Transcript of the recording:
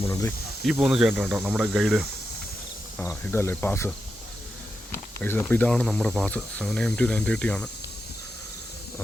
ഈ പോകുന്ന ചേട്ടൻ കേട്ടോ നമ്മുടെ ഗൈഡ്. ആ, ഇതല്ലേ പാസ്? അപ്പോൾ ഇതാണ് നമ്മുടെ pass. 7 AM to 9:30 ആണ്.